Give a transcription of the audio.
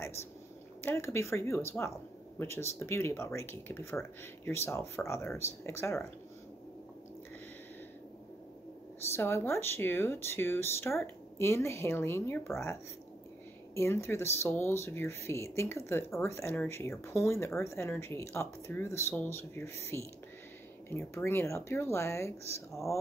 And it could be for you as well, which is the beauty about Reiki. It could be for yourself, for others, etc. So I want you to start inhaling your breath in through the soles of your feet. Think of the earth energy. You're pulling the earth energy up through the soles of your feet. And you're bringing it up your legs, all